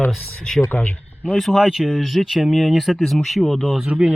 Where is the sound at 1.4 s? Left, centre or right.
Centre.